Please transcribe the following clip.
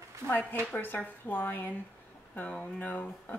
My papers are flying. Oh no.